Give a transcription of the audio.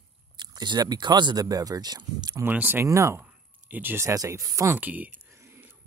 Is that because of the beverage? I'm going to say no. It just has a funky,